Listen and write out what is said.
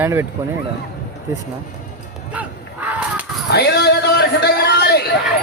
Hand పెట్టుకొని ఈడ తీసిన. ఐదో జత వారు సిద్ధంగా రావాలి.